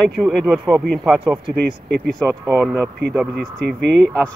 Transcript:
Thank you, Edward, for being part of today's episode on PWD's TV. As